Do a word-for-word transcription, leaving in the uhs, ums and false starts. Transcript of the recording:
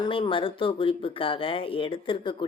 மருத்துவ குறிப்புக்காக எடுத்திருக்கக்கூடிய.